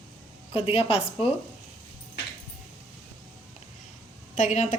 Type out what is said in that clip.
కొద్దిగా పసుపు, తగినంత.